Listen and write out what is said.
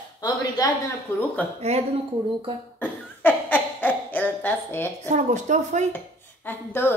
Obrigada, dona Curuca. É, dona Curuca. Ela tá certa. A senhora gostou, foi? Adorei.